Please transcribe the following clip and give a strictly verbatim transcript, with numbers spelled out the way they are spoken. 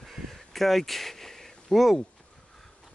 Kijk. Wow.